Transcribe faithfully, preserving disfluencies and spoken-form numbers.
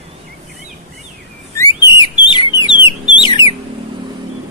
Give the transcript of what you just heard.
(no speech)